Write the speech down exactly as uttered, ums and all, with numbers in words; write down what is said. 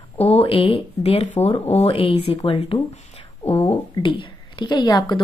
O A, therefore O A is equal to O D. ठीक है, ये आपके दो।